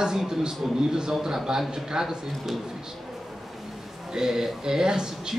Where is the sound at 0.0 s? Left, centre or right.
Centre.